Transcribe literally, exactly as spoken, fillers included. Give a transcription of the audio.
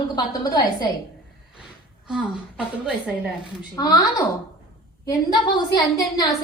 പത്തൊമ്പത് വയസ്സായി. ആ, പത്തൊമ്പത് വയസ്സായില്ലേ? ഉം, ശരി. ആണോ? എന്താ ഫൗസി, അന്റെ.